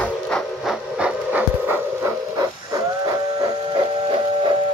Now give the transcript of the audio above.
(no speech)